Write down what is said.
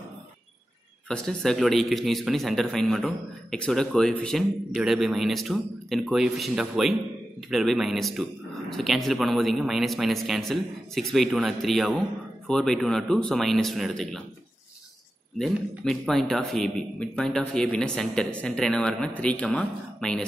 First சர்க்கிளோட equation use பண்ணி centre find பண்ணுறோம். எக்ஸோட coefficient divide by minus 2, then coefficient of y divide by minus 2. So cancel பண்ணும்போது இங்கே minus minus cancel, 6 by 2னா 3 ஆகும், 4 by 2னா 2, so minus 2 எடுத்துக்கலாம். Then mid point of AB. Mid point of ஏபினா centre. Centre என்னவா இருக்குன்னா 3 comma minus.